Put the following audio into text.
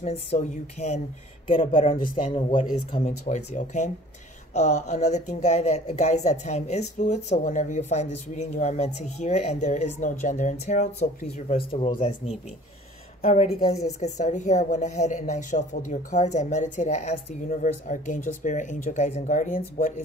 So you can get a better understanding of what is coming towards you, okay? Another thing, guys, that time is fluid, so whenever you find this reading, you are meant to hear it, and there is no gender in tarot, so please reverse the roles as need be. Alrighty, guys, let's get started here. I went ahead and I shuffled your cards. I meditated. I asked the universe, archangel, spirit, angel, guides, and guardians, what is